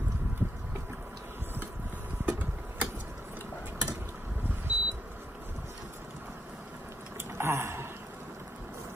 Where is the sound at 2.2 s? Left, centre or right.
Right.